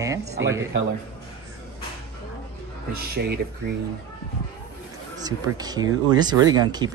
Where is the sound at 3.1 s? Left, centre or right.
Right.